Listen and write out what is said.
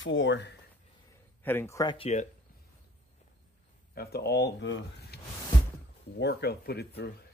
Four hadn't cracked yet after all the work I've put it through.